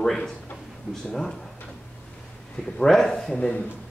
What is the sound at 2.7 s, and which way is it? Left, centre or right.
Speech, centre.